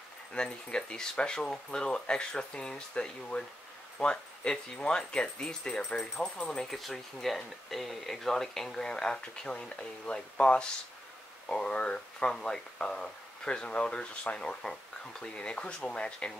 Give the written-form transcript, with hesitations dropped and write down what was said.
And then you can get these special little extra things that you would want. If you want, get these. They are very helpful to make it so you can get an exotic engram after killing a like boss, or from like Prison of Elders or something, or from completing a Crucible match in.